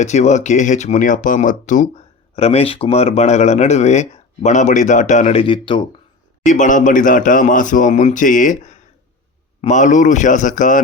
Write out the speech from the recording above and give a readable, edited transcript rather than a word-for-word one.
ಸಚಿವ ಕೆಎಚ್ ಮುನಿಯಪ್ಪ ಮತ್ತು ರಮೇಶ್ ಕುಮಾರ್ ಬಣಗಳ ನಡುವೆ ಬಣಬಡಿದಾಟ ನಡೆದಿತ್ತು. ಈ ಬಣಬಡಿದಾಟ ಮಾಸುವ ಮುಂಚೆಯೇ ಮಾಲೂರು ಶಾಸಕ.